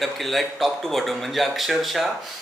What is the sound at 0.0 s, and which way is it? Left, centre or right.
Speech, centre.